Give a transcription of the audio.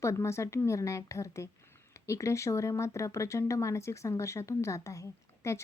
पद्मासाठी निर्णायक ठरते. इकडे शौर्य मात्र प्रचंड मानसिक संघर्षातून जात आहे. त्याच्या.